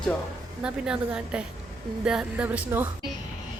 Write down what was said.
എന്നാ പിന്നെ അത് കാണട്ടെ, എന്താ പ്രശ്നമോ?